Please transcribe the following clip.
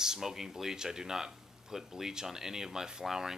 Smoking bleach. I do not put bleach on any of my flowering.